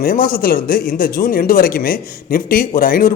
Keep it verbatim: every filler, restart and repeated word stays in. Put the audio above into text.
மே மாதத்துலேருந்து இந்த June end வரைக்குமே நிஃப்டி ஒரு ஐநூறு.